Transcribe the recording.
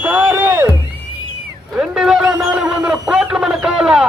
సారి 2400 కోట్లు మనకు కావాలా?